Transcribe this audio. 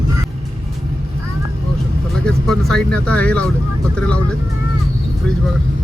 पाहू शकता, लगेच पण साईडने आता हे लावले, पत्रे लावलेत. ब्रिज बघा.